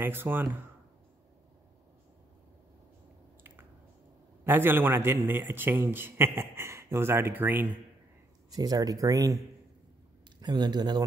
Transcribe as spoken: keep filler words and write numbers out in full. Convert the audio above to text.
Next one. That's the only one I didn't change. It was already green. See, it's already green. I'm gonna do another one.